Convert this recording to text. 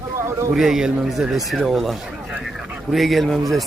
Buraya gelmemize vesile olan, buraya gelmemize.